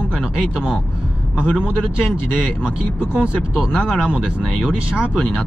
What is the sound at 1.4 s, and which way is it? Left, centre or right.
Speech, centre.